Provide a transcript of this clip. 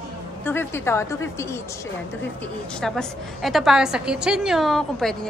250 to, 250 each. Ayan, 250 each. Tapos, ito para sa kitchen nyo, kung pwede nyo.